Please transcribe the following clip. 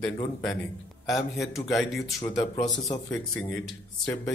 Then don't panic. I am here to guide you through the process of fixing it step by